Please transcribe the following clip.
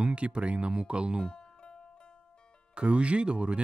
Sunkiai praeinamų kalnų. Kai užeidavo ruduo.